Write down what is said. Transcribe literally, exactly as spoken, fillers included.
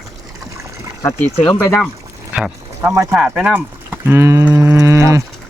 สติเสริมไปน้ ครับ ำธรรมชาติไปน้ำ อืม